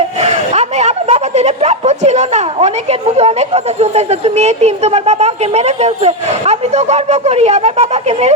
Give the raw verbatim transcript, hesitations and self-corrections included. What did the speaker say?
আমি আমার বাবা তো এটা প্রাপ্য ছিল না। অনেকের মুখে অনেক কথা শুনতেছে, তুমি এতিম, তোমার বাবাকে মেরে ফেলছে। আমি তো গর্ব করি আমার বাবাকে মেরে।